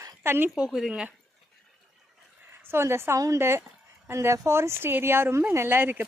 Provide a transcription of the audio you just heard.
தண்ணி போகுதுங்க. ஸோ அந்த சவுண்டு, அந்த ஃபாரஸ்ட் ஏரியா ரொம்ப நல்லா இருக்குது.